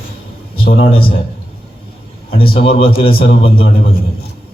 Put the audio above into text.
सोनवणे साहेब आणि समोर बसलेले सर्व बंधू आणि भगिनींना.